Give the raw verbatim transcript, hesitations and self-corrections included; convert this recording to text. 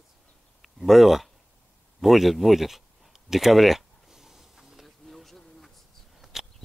Было. Будет, будет. В декабре.